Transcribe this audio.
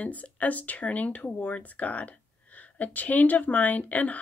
As turning towards God, a change of mind and